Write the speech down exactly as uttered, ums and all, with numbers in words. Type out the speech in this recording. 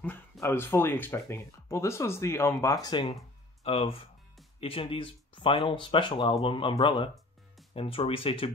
I was fully expecting it. Well, this was the unboxing of H N D's final special album, Umbrella, and it's where we say to